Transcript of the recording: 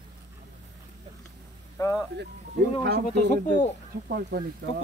자, 송정훈 씨부터 속보 속보할 거니까.